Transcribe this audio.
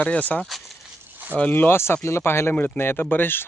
असा लॉस आपल्याला पाहायला मिळत नाही. आता बरेच.